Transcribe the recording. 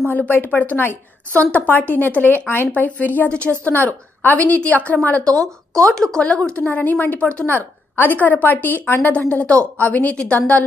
బయటపడుతున్నాయి. సొంత పార్టీ నేతలే ఆయనపై ఫిర్యాదు చేస్తున్నారు. అవినీతి అక్రమాలతో కోట్లు కొల్లగొడుతున్నారని మండిపడుతున్నారు. అధికార పార్టీ అండదండలతో అవినీతి దందాల్లో.